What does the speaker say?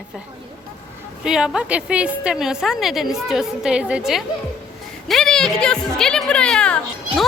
Efe. Rüya bak, Efe istemiyor. Sen neden istiyorsun teyzeciğim? Nereye gidiyorsunuz? Gelin buraya. Ne